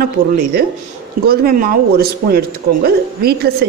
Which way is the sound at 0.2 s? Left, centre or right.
Right.